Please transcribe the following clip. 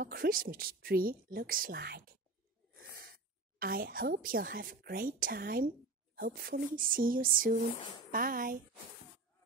Christmas tree looks like. I hope you'll have a great time. Hopefully see you soon. Bye.